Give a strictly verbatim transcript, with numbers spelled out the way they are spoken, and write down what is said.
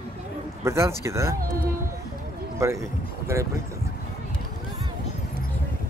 Британский, да? Great Britain.